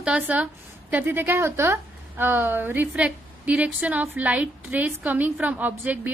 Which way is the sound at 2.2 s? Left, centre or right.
Right.